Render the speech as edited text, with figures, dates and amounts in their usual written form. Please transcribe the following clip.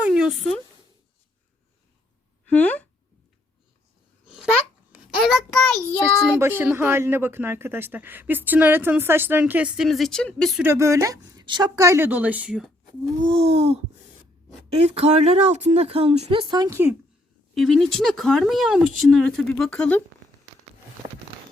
Oynuyorsun? Hı? Bak evet ya. Saçının başının haline bakın arkadaşlar. Biz Çınar Ata'nın saçlarını kestiğimiz için bir süre böyle şapkayla dolaşıyor. Oo, ev karlar altında kalmış ve sanki evin içine kar mı yağmış Çınar Ata, bir bakalım.